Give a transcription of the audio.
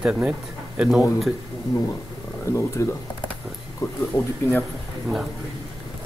Ethernet 1 от 0, 1 до 3, да. Който е ODP някакво. Да.